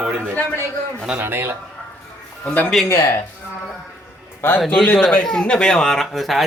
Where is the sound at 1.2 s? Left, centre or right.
Right.